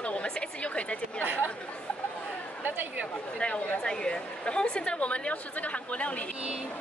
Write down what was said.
了，我们下一次又可以再见面了。那再约吧。对，我们再约。然后现在我们要吃这个韩国料理。